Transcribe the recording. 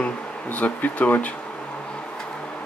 Запитывать.